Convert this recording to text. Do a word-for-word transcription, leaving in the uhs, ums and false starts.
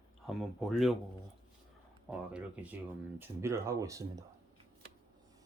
한번 보려고 어, 이렇게 지금 준비를 하고 있습니다.